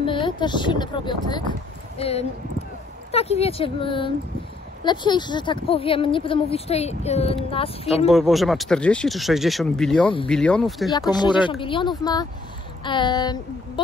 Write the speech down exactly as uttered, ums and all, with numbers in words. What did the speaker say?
Też silny probiotyk. Taki, wiecie, lepsiejszy, że tak powiem, nie będę mówić tutaj nazw firm. Tam, bo, bo że ma czterdzieści czy sześćdziesiąt bilion, bilionów tych komórek. Jakoś sześćdziesiąt bilionów ma, bo